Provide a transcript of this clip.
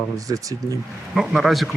За ці дні. Ну, наразі.